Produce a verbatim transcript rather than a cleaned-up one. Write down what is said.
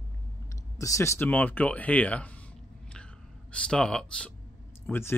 The system I've got here starts with the